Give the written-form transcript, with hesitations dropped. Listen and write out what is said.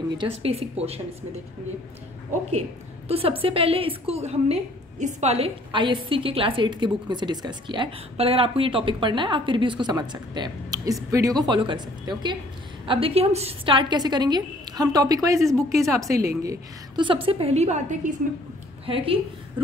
Just basic portion इसमें देखेंगे। Okay, तो सबसे पहले इसको हमने इस वाले ISC के क्लास 8 के बुक में से डिस्कस किया है, पर अगर आपको ये टॉपिक पढ़ना है आप फिर भी उसको समझ सकते हैं, इस वीडियो को फॉलो कर सकते हैं। ओके, अब देखिए हम स्टार्ट कैसे करेंगे, हम टॉपिक वाइज इस बुक के हिसाब से ही लेंगे। तो सबसे पहली बात है कि इसमें है कि